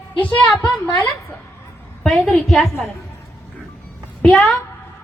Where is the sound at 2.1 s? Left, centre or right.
Centre.